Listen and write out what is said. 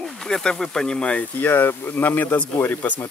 Это вы понимаете, я на медосборе посмотрел.